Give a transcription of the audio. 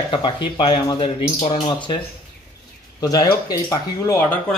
একটা পাখি পায়ে আমাদের রিং পরানো আছে। তো যাই হোক, এই পাখিগুলো অর্ডার করে।